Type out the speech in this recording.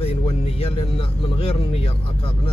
هو النية، لأن من غير النية aqa.